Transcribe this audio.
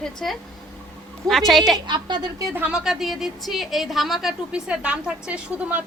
উঠেছে। আচ্ছা, আপনাদেরকে ধামাকা দিয়ে দিচ্ছি। এই ধামাকা টু পিসের দাম থাকছে শুধুমাত্র।